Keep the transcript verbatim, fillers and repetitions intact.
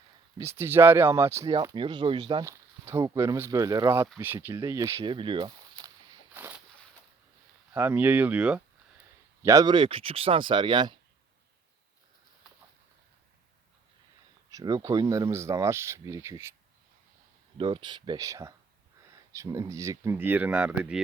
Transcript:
Biz ticari amaçlı yapmıyoruz. O yüzden tavuklarımız böyle rahat bir şekilde yaşayabiliyor. Hem yayılıyor. Gel buraya küçük sansar gel. Şurada koyunlarımız da var. bir, iki, üç, dört, beş. Ha. Şimdi diyecektim diğeri nerede? Diğeri.